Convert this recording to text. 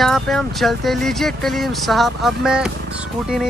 यहाँ पे हम चलते। लीजिए कलीम साहब, अब मैं स्कूटी नहीं।